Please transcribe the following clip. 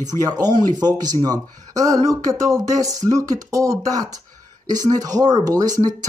If we are only focusing on, oh, look at all this, look at all that, isn't it horrible, isn't it